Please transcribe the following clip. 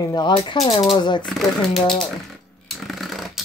I kind of was expecting that.